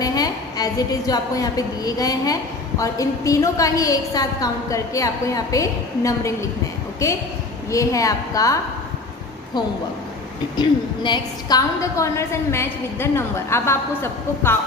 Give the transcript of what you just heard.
हैं as it is जो आपको यहाँ पे दिए गए हैं, और इन तीनों का ही एक साथ काउंट करके आपको यहाँ पे नंबरिंग लिखना है। ओके, ये है आपका homework. Next, count the corners and match with the number. अब आपको सबको